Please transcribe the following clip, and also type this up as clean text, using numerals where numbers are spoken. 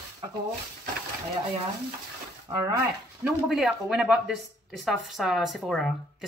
Ako. Kaya, ayan. Alright. Nung bumili ako, when I bought this stuff sa Sephora,